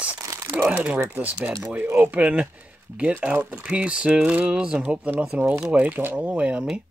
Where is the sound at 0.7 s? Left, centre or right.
Centre.